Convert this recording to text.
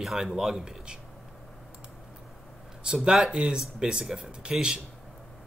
Behind the login page. So that is basic authentication.